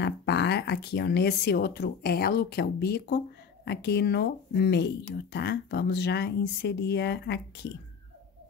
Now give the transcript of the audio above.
Aqui, ó, nesse outro elo, que é o bico, aqui no meio, tá? Vamos já inserir aqui.